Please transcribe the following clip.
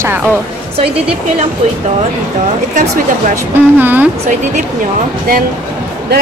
Siya, oh. So, ididip nyo lang po ito dito. It comes with a brush po. So, ididip nyo. Then,